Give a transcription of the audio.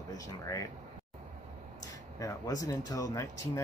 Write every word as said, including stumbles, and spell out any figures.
Television, right? Now, it wasn't until nineteen